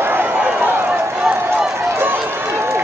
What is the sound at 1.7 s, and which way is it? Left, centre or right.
Run, right.